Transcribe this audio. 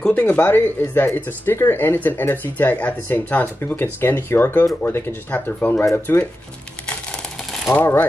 Cool thing about it is that it's a sticker and it's an NFC tag at the same time, so people can scan the QR code or they can just tap their phone right up to it.